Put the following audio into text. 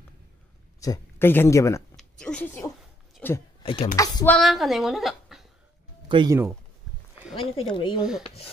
ꯁꯦ, ꯀꯩ ꯈꯟꯒꯦꯕ ꯅꯪ? ꯆꯤꯛꯎꯁꯦ, ꯆꯤꯛꯎ꯫ ꯁꯦ, ꯑꯩ ꯀꯌꯥꯝ ꯑꯁ, ꯋꯥ ꯉꯥꯡꯉꯛꯀꯅꯨ ꯑꯩꯉꯣꯟꯗ꯫ ꯀꯩꯒꯤꯅꯣ? ꯑꯩꯅ ꯀꯩꯗꯧꯔꯦ ꯌꯦꯡꯉꯨ꯫